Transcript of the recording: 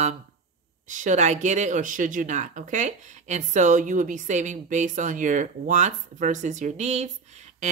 Should I get it or should you not? Okay. And so you will be saving based on your wants versus your needs.